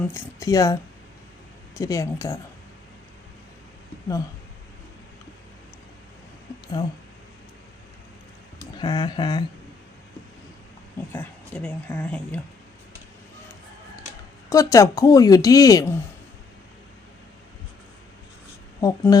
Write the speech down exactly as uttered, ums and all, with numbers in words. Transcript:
เทีย เจ๊แดงกะ เนาะ เอา หาหา นี่ค่ะเจ๊แดงหาให้อยู่ ก็จับคู่อยู่ที่ หกหนึ่ง